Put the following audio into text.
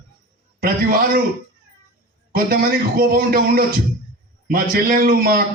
ప్రతి వాళ్ళు కొంతమందికి కోపం ఉంటే ఉండొచ్చు. మా చెల్లెళ్ళు, మా.